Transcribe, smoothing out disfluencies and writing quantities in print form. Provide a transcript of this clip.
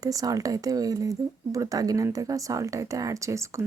Salt అయితే వేయలేదు. ఇప్పుడు తగినంతగా సాల్ట్ అయితే యాడ్ చేసుకుందాం.